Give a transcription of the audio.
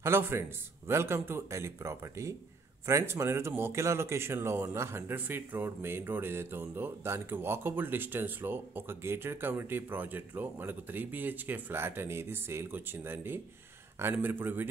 Hello friends, welcome to Eli Property. Friends, మన ఈరోజు మోకిలా లొకేషన్లో ఉన్న 100 feet road main road ఏదైతే ఉందో దానికి వాకబుల్ డిస్టెన్స్లో ఒక గేటెడ్ కమ్యూనిటీ ప్రాజెక్ట్లో మనకు 3 BHK flat అనేది సేల్కి వచ్చిందండి. అండ్ మీరు ఇప్పుడు